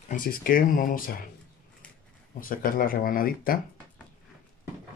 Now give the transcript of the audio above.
Así es que vamos a sacar la rebanadita.